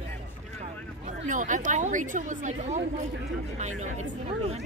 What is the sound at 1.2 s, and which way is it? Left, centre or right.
A woman's voice, right.